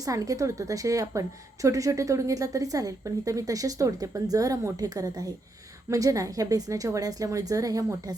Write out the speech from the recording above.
सांडके तोडतो तसे आपण छोटे छोटे तोडून घेतला तरी चालेल, पण इथं मी तसेच तोडते, पण जरा मोठे करत आहे. म्हणजे ना ह्या बेसनाच्या वड्या असल्यामुळे जरा ह्या मोठ्या.